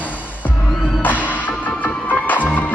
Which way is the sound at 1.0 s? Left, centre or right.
Left.